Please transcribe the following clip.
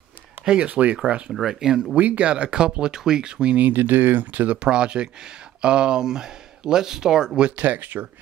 Hey, it's Lee at Craftsman Direct, and we've got a couple of tweaks we need to do to the project. Let's start with texture.